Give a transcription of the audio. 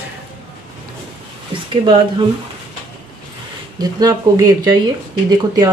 इसके बाद हम जितना आपको घेर चाहिए, ये देखो तैयार।